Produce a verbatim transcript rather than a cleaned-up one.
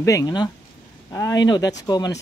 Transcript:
Beng, ano? I know that's common.